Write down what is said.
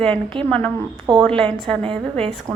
డిజైన్కి మనం 4 లైన్స్ అనేవి వేసుకుంటాం.